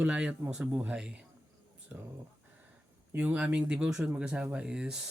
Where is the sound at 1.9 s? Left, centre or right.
Right.